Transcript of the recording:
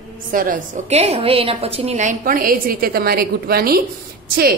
સરસ. ઓકે, હવે એના પછીની લાઈન પણ એ જ રીતે તમારે ઘૂંટવાની છે.